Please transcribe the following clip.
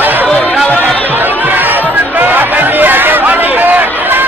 ఆగండి, అటే ఉండండి.